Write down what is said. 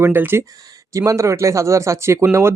क्विंटलची. किमान दर भेटले 7789.